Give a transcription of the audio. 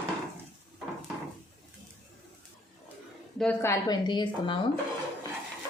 దోశ కాలిపోయింది, తీసేసుకుందాము.